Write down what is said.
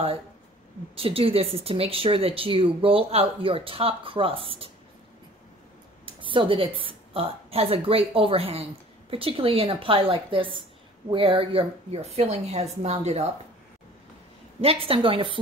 To do this is to make sure that you roll out your top crust so that it's has a great overhang, particularly in a pie like this where your filling has mounded up. Next, I'm going to